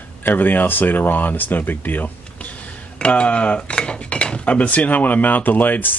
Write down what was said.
Everything else later on, it's no big deal. I've been seeing how I want to mount the lights.